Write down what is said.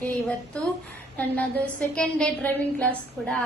ಇವತ್ತು ನನ್ನದು second day driving class ಕೂಡ.